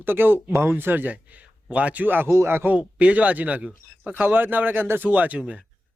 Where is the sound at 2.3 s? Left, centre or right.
Right.